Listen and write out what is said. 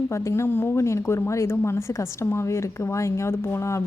பார்த்திங்கன்னா மோகன் எனக்கு ஒரு மாதிரி ஏதோ மனசு கஷ்டமாகவே இருக்குது, வா எங்கேயாவது போகலாம்.